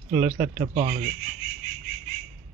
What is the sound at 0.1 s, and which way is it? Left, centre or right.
Speech, centre.